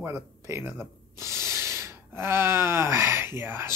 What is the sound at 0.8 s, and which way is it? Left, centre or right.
Gasp, right.